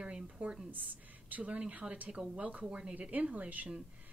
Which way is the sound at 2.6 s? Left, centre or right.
Right.